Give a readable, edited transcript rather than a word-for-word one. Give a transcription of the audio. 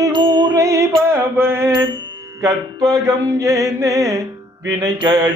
உறைபவர் கற்பகம் என வினை.